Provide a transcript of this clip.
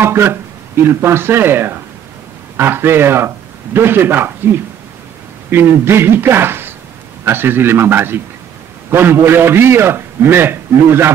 Ils pensèrent à faire de ce parti une dédicace à ces éléments basiques, comme pour leur dire, mais nous avons.